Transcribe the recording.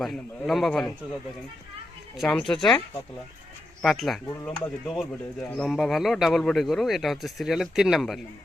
লম্বা ভালো, দেখেন। চামচোচা পাতলা। পাতলা। গরু লম্বা কি ডবল বডি। লম্বা ভালো, ডাবল বডি গরু। এটা হচ্ছে সিরিয়ালের 3 নাম্বার।